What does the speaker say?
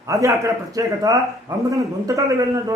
అది అక్కడ ప్రత్యేకత. అందుకని గుంతకల్లు వెళ్ళినటువంటి.